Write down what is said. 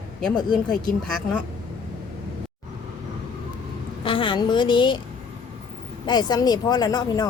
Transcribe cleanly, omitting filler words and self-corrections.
เดี๋ยวมื้ออื่นค่อยกินผักเนาะ อาหารมื้อนี้ ได้ส่ำนี้พอแล้วเนาะพี่น้อง